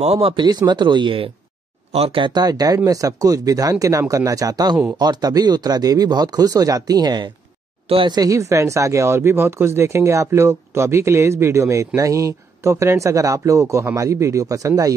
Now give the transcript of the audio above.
Mom आप please मत रोइए। और कहता है डैड मैं सब कुछ विधान के नाम करना चाहता हूँ। और तभी उत्तरा देवी बहुत खुश हो जाती हैं। तो ऐसे ही फ्रेंड्स आगे और भी बहुत कुछ देखेंगे आप लोग। तो अभी के लिए इस वीडियो में इतना ही। तो फ्रेंड्स अगर आप लोगों को हमारी वीडियो पसंद आई।